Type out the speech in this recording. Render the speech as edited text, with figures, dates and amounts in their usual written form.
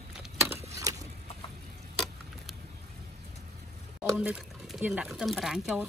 អូនយើងដាក់ខ្ទឹមបារាំងចូល។